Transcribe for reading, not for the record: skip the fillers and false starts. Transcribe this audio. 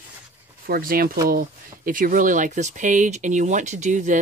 For example, if you really like this page and you want to do